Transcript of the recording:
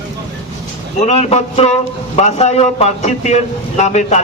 মনোনয়নপত্র বাছাই ও প্রার্থীদের নামে।